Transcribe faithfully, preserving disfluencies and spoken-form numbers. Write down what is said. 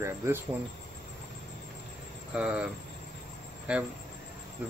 Grab this one. Uh, have the